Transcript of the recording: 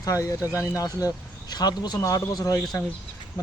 এটা জানি না। আসলে 7 বছর না 8 বছর হয়ে গেছে আমি।